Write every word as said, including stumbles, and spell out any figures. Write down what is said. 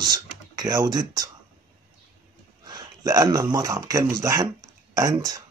Crowded، لأن المطعم كان مزدحم، and.